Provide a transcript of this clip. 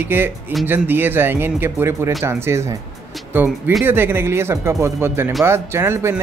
के इंजन दिए जाएंगे, इनके पूरे पूरे चांसेस हैं। तो वीडियो देखने के लिए सबका बहुत बहुत धन्यवाद। चैनल पर।